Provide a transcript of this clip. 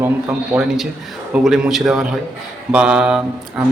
রং টং পড়ে নিচে, ওগুলি মুছে দেওয়ার হয়। বা আমি।